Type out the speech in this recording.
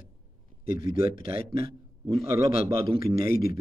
الفيديوهات بتاعتنا ونقربها لبعض، ممكن نعيد.